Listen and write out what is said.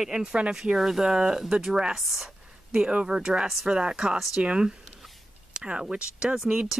In front of here, the dress, the overdress for that costume, which does need to